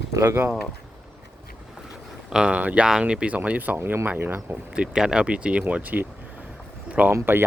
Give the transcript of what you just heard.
แล้วก็ ยางในปี 2022 ยังใหม่อยู่นะผม ติดแก๊ส LPG หัวฉีด พร้อมประหยัด